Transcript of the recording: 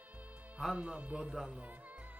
Ганна Богданова.